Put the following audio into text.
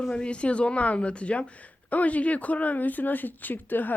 Korunabilirsiniz onu anlatacağım. Öncelikle koronavirüsü nasıl çıktı?